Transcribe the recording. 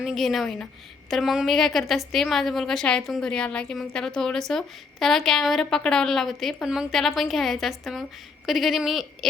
आणि घेणं होईना. तर मग मी काय करत असते, माझा मुलगा शाळेतून घरी आला की मग त्याला थोडंसं त्याला कॅमेरा पकडायला लावते, पण मग त्याला पण खेळायचं असतं. मग कधी कधी मी.